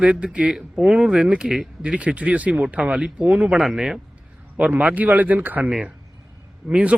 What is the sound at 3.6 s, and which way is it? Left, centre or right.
Speech, centre.